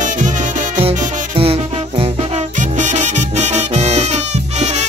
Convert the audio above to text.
(no speech)